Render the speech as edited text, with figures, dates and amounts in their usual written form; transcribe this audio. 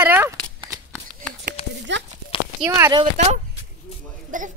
आ रहे हो? क्यों आ रहे हो बताओ?